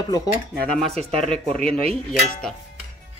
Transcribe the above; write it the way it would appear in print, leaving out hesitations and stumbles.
Aflojó, nada más está recorriendo ahí y ahí está.